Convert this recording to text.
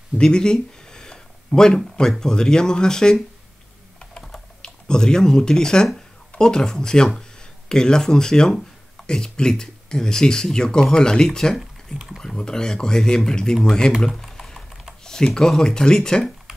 Dividir. Bueno, pues podríamos utilizar otra función, que es la función split. Es decir, si yo cojo la lista, vuelvo otra vez a coger siempre el mismo ejemplo, si cojo esta lista,